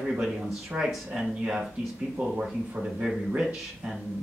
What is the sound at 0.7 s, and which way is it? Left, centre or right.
Speech, right.